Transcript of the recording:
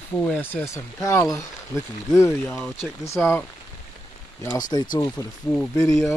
4SS Impala looking good, y'all. Check this out. Y'all stay tuned for the full video.